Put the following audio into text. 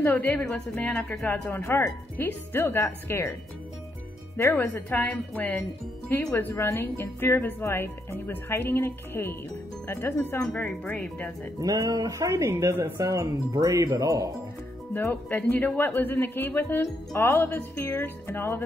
Though David was a man after God's own heart, he still got scared. There was a time when he was running in fear of his life and he was hiding in a cave. That doesn't sound very brave, does it? No, hiding doesn't sound brave at all. Nope. And you know what was in the cave with him? All of his fears and all of